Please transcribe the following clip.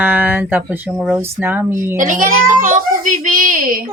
Tapos yung rose namin. Dali ganito ko ako, bibi.